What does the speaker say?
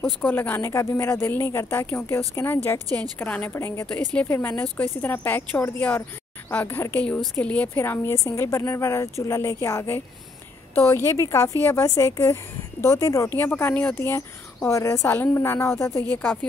उसको लगाने का भी मेरा दिल नहीं करता क्योंकि उसके ना जेट चेंज कराने पड़ेंगे, तो इसलिए फिर मैंने उसको इसी तरह पैक छोड़ दिया और घर के यूज़ के लिए फिर हम ये सिंगल बर्नर वाला चूल्हा लेके आ गए। तो ये भी काफ़ी है, बस एक 2-3 रोटियां पकानी होती हैं और सालन बनाना होता है तो ये काफ़ी।